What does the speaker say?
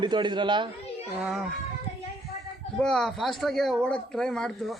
ತೋಡಿದ್ರಲ್ಲ. ತುಂಬ ಫಾಸ್ಟಾಗಿ ಓಡೋಕ್ಕೆ ಟ್ರೈ ಮಾಡ್ತು.